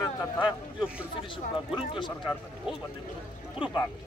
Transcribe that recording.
तथा यो पृथ्वी सुब्बा गुरुङको सरकार पनि हो भन्ने कुरो प्रुफ भएको।